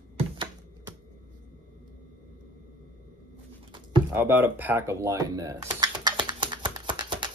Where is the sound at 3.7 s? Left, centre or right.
Centre.